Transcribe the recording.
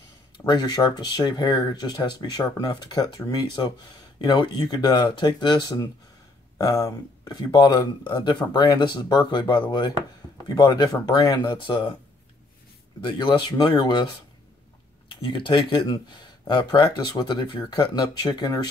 Razor sharp to shave hair. It just has to be sharp enough to cut through meat. So, you know, you could take this and if you bought a different brand, this is Berkley, by the way. If you bought a different brand that's that you're less familiar with, you could take it and practice with it if you're cutting up chicken or